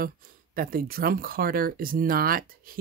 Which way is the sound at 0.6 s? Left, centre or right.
Right.